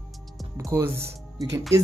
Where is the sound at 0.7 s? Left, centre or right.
Right.